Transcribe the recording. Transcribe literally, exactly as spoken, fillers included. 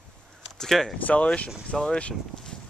It's okay. Acceleration, acceleration.